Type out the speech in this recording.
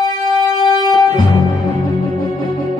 (no speech)